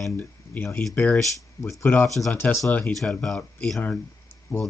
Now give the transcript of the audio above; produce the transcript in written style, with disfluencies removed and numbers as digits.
you know, he's bearish with put options on Tesla. He's got about 800. Well,